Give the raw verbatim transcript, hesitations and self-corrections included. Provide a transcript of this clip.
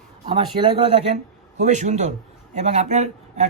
আমার সেলাইগুলো দেখেন খুবই সুন্দর এবং আপনার।